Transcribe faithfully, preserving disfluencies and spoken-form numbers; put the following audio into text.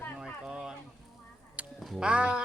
หน่อยก่อน โอ้ ป้า